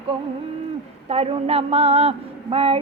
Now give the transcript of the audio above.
தருணமா.